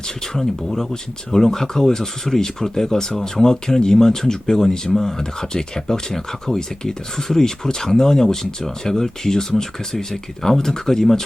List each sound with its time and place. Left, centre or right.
0.3 s speech: centre